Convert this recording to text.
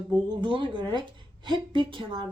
Boğulduğunu görerek hep bir kenarda.